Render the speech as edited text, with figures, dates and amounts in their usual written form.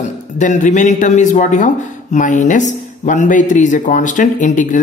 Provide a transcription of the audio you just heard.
Then remaining term is what you have, minus 1 by 3 is a constant, integral.